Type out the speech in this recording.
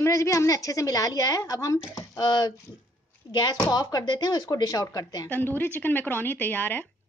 मिर्च भी हमने अच्छे से मिला लिया है। अब हम गैस को ऑफ कर देते हैं और इसको डिश आउट करते हैं। तंदूरी चिकन मैकरोनी तैयार है।